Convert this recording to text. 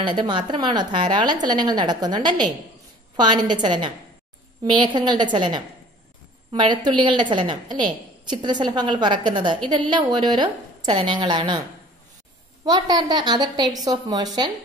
ഇത് മാത്രമാണോ? ധാരാളം ചലനങ്ങൾ നടക്കുന്നുണ്ടല്ലേ? ഫാനിന്റെ ചലനം, മേഘങ്ങളുടെ ചലനം, മഴത്തുള്ളികളുടെ ചലനം അല്ലേ, ചിത്രശലഭങ്ങൾ പറക്കുന്നത്, ഇതെല്ലാം ഓരോരോ ചലനങ്ങളാണ്. What are the other types of motion?